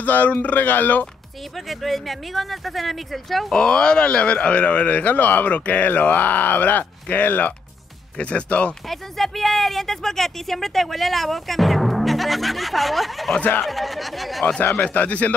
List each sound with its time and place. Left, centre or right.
0.0 s speech: left
1.7 s speech: centre
3.5 s speech: left
8.2 s speech: left
8.8 s speech: centre
14.8 s speech: left